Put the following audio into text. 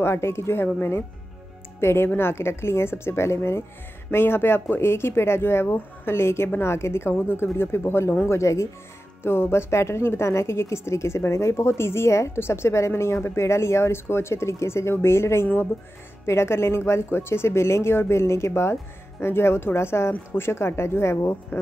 आटे की जो है वो मैंने पेड़े बना के रख लिए हैं। सबसे पहले मैं यहाँ पे आपको एक ही पेड़ा जो है वो लेके बना के दिखाऊंगी क्योंकि वीडियो फिर बहुत लॉन्ग हो जाएगी। तो बस पैटर्न ही बताना है कि ये किस तरीके से बनेगा। ये बहुत इजी है। तो सबसे पहले मैंने यहाँ पे पेड़ा लिया और इसको अच्छे तरीके से जब बेल रही हूँ, अब पेड़ा कर लेने के बाद इसको अच्छे से बेलेंगे और बेलने के बाद जो है वो थोड़ा सा खुश्क आटा जो है वो